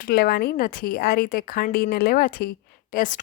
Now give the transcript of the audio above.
લેવાની નથી. આ રીતે ખાંડીને લેવાથી ટેસ્ટ.